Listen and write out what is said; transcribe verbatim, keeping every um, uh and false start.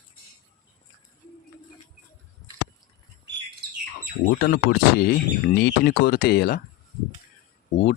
ఊటను పూడ్చి నీటిని కోరితే ఎలా? ఊ.